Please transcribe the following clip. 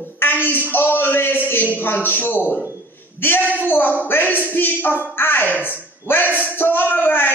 And He's always in control. Therefore, when we speak of isles, when storm arises,